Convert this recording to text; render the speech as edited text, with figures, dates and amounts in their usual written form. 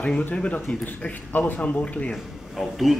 Moet hebben dat die dus echt alles aan boord leren. Al doen.